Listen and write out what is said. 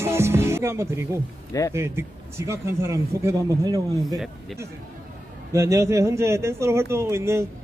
소개 한번 드리고 네. 네, 지각한 사람 소개도 한번 하려고 하는데. 네. 네, 안녕하세요. 현재 댄서로 활동하고 있는.